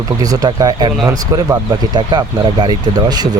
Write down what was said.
অল্প কিছু টাকা অ্যাডভান্স করে বাদ বাকি টাকা আপনারা গাড়িতে দেওয়ার সুযোগ।